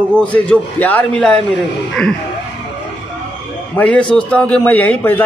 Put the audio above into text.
लोगों से जो प्यार मिला है मेरे को, मैं ये सोचता हूँ कि मैं यहीं पैदा।